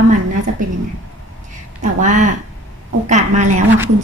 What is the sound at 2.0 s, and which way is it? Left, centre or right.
A woman's voice, right.